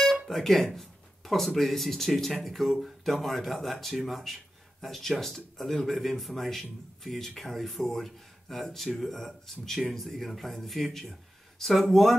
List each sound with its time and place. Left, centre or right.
0.3 s speech: centre